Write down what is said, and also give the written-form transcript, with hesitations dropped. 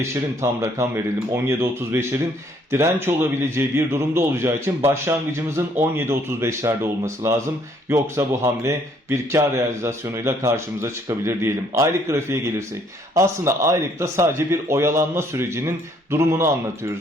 17.35'lerin tam rakam verelim. 17.35'lerin direnç olabileceği bir durumda olacağı için başlangıcımızın 17.35'lerde olması lazım. Yoksa bu hamle bir kar realizasyonuyla karşımıza çıkabilir diyelim. Aylık grafiğe gelirsek aslında aylıkta sadece bir oyalanma sürecinin durumunu anlatıyoruz.